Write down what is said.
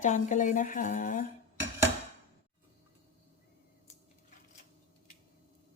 จานกันเลยนะคะ